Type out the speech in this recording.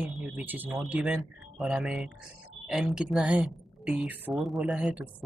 which is not given, और हमें n कितना है, T4 बोला है, तो।